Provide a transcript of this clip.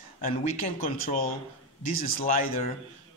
And we can control this slider.